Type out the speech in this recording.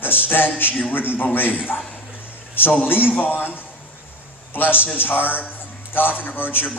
The stench you wouldn't believe. So Levon, bless his heart, I'm talking about you,